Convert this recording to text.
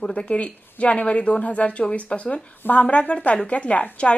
सुपूर्द केली. जानेवारी 2024 पासून भामरागड तालुक्यातल्या 40.